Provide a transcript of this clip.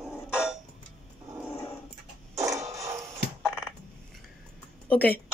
Ok.